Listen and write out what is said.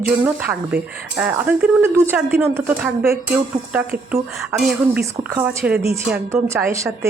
জন্য থাকবে। অনেক দিন মানে 2-4 দিন অন্তত থাকবে। কেউ টুকটাক একটু, আমি এখন বিস্কুট খাওয়া ছেড়ে দিয়েছি একদম, চায়ের সাথে।